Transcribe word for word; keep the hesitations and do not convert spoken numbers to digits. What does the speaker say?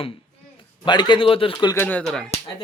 బడికి ఎందుకు పోతారు, స్కూల్కి ఎందుకు పోతారు అని.